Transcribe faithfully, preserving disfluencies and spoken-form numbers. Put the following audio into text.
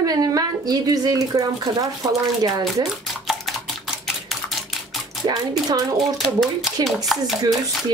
Hemen hemen yedi yüz elli gram kadar falan geldi. Yani bir tane orta boy kemiksiz göğüs.